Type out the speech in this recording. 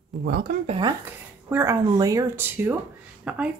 Welcome back. We're on layer 2. Now I've